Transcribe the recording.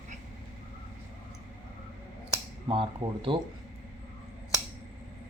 Mark കൊടുത്തു.